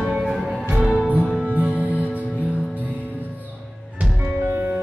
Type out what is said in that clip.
Умеет любить.